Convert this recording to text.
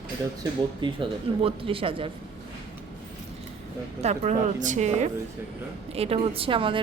এটা হচ্ছে 32,000 টাকা। 32,000। তারপরে হচ্ছে এটা হচ্ছে আমাদের।